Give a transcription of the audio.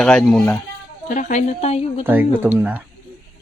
Kain muna. Tara, kain na tayo. Gutom na. Tayo gutom na.